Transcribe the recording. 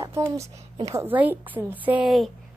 Platforms and put likes and say.